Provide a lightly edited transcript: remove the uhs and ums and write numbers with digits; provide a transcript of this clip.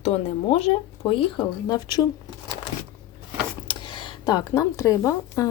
Хто не може, поїхали, навчу. Так, нам треба.